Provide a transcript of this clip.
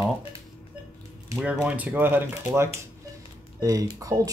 We are going to go ahead and collect a culture.